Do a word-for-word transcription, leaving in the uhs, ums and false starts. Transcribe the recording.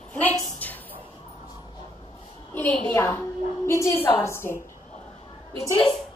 Next, in India, which is our state? Which is?